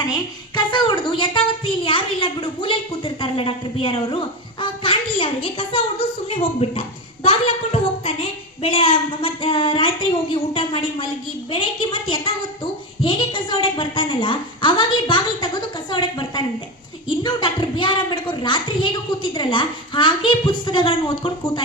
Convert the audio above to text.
ಕಸ ಹೊಡೆದು ಯಥಾವತ್ತು ಇಲ್ಲಿ ಯಾರು ಇಲ್ಲ ಬಿಡು, ಮೂಲೆಯಲ್ಲಿ ಕೂತಿರ್ತಾರಲ್ಲ doctor BR ಅವರು, ಕಾಣಲಿಲ್ಲ ಅವರಿಗೆ. ಕಸ ಹೊಡೆದು ಸುಮ್ಮನೆ ಹೋಗ್ಬಿಟ್ಟ. ಬಾಗಿಲು ಹಾಕೊಂಡು ಹೋಗ್ತಾನೆ. ರಾತ್ರಿ ಹೋಗಿ ಊಟ ಮಾಡಿ ಮಲಗಿ ಬೆಳಗ್ಗೆ ಮತ್ತೆ ಯಥಾವತ್ತು ಹೇಗೆ ಕಸ ಹೊಡೆಯಕ್ ಬರ್ತಾನಲ್ಲ, ಆವಾಗಲೇ ಬಾಗಿಲು ತೆಗೆದು ಕಸ ಹೊಡೆಯಕ್ ಬರ್ತಾನಂತೆ. ಇನ್ನು doctor BR Ambedkar ರಾತ್ರಿ ಹೇಗೆ ಕೂತಿದ್ರಲ್ಲ ಹಾಗೆ ಪುಸ್ತಕಗಳನ್ನು ಓದ್ಕೊಂಡು ಕೂತಾ.